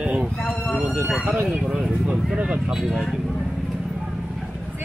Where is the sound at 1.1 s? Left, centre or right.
Centre.